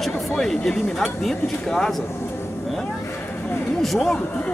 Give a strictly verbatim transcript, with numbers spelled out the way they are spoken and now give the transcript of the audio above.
Foi eliminado dentro de casa, né? Um jogo, tudo.